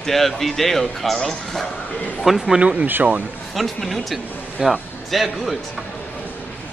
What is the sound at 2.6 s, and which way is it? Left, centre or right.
Speech, right.